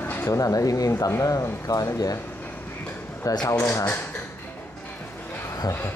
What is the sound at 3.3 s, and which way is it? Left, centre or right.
Speech, left.